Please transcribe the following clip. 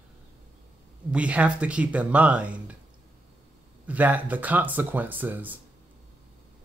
We have to keep in mind that the consequences